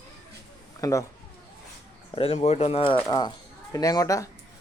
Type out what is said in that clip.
കണ്ടോ, എവിടെയെങ്കിലും പോയിട്ട് വന്നാൽ. ആ പിന്നെ എങ്ങോട്ടാ?